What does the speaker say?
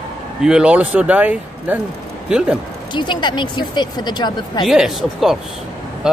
You will also die, then kill them. Do you think that makes you fit for the job of president? Yes, of course.